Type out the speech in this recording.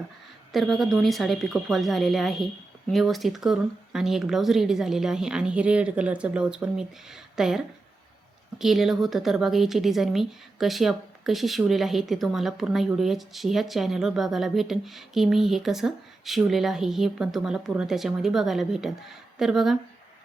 तर बघा, दोन्ही साड्या पिको फॉल झालेल्या आहे व्यवस्थित करून आणि एक ब्लाऊज रेडी झालेलं आहे आणि हे रेड कलरचं ब्लाऊज पण मी तयार केलेलं होतं. तर बघा, याची डिझाईन मी कशी कशी शिवलेलं आहे ते तुम्हाला पूर्ण व्हिडिओ ह्याच चॅनलवर बघायला भेटेल की मी हे कसं शिवलेलं आहे, हे पण तुम्हाला पूर्ण त्याच्यामध्ये बघायला भेटेल. तर बघा.